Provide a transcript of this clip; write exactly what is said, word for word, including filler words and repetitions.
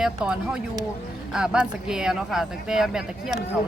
ตอนเฮาอยู่อ่าบ้านสะแกเนาะค่ะตั้งแต่แม่ตะเคียนเขา